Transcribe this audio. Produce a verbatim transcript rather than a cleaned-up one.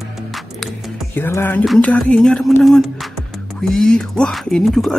Kita lanjut mencarinya teman-teman. Wih, wah ini juga.